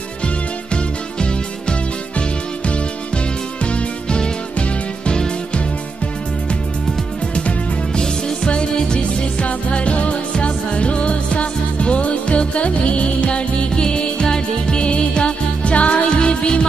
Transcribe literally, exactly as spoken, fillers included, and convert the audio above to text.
उस पर जिसका भरोसा भरोसा वो तो कभी न डिगेगा डिगेगा, चाहे।